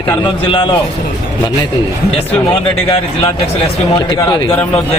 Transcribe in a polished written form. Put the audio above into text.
కర్నూలు జిల్లాలో ఎస్వి మోహన్ రెడ్డి గారి జిల్లా అధ్యక్షులు ఎస్వి మోహన్ రెడ్డి గారి ఆధ్వర్యంలో.